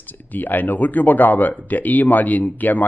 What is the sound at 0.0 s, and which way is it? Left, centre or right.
Speech, left.